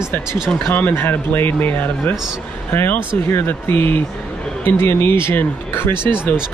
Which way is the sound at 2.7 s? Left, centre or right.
Left.